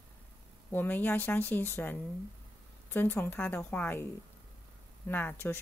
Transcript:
我们要相信神，遵从他的话语，那就是。